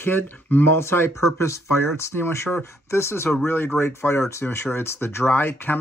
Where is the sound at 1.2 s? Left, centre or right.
Left.